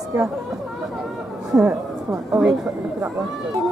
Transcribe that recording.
Yeah. Come on. Oh, wait, look at that one.